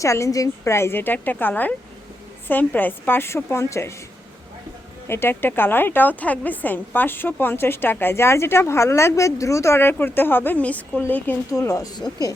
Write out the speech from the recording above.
Challenging price. এটা একটা colour, same price 550। এটা একটা কালার, এটাও থাকবে সেম 550 টাকায়। যার যেটা ভালো লাগবে দ্রুত অর্ডার করতে হবে, মিস করলেই কিন্তু লস। ওকে।